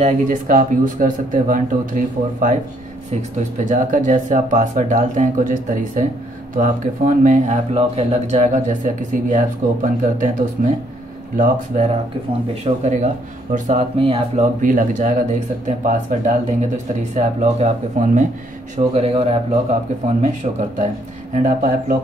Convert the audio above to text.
जाएगी जिसका आप यूज़ कर सकते हैं 1 2 3 4 5 6। तो इस पर जाकर जैसे आप पासवर्ड डालते हैं कुछ इस तरीके से, तो आपके फ़ोन में ऐप लॉक है लग जाएगा। जैसे किसी भी ऐप्स को ओपन करते हैं तो उसमें लॉक्स वगैरह आपके फ़ोन पे शो करेगा और साथ में ही ऐप लॉक भी लग जाएगा। देख सकते हैं पासवर्ड डाल देंगे तो इस तरीके से ऐप लॉक आपके फ़ोन में शो करेगा और ऐप लॉक आपके फ़ोन में शो करता है। एंड आप ऐप लॉक।